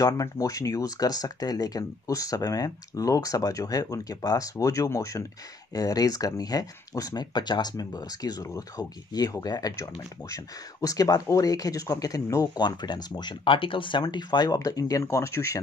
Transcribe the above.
Adjournment motion use कर सकते हैं, लेकिन उस समय में लोकसभा जो है उनके पास वो जो मोशन रेज करनी है उसमें 50 मेंबर्स की ज़रूरत होगी। ये हो गया एडजॉर्नमेंट मोशन। उसके बाद और एक है जिसको हम कहते हैं no confidence motion. Article 75 of the Indian Constitution।